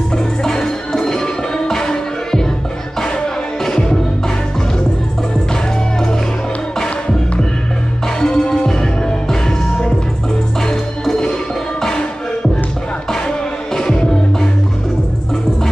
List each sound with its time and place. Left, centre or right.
0.4 s music: centre
8.2 s music: centre
10.7 s music: centre